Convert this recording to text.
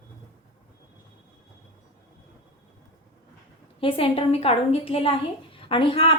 हे सेंटर मी काढून घेतलेलं आहे आणि हा.